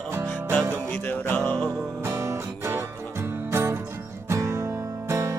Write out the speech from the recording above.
แล้วก็มีแต่เรา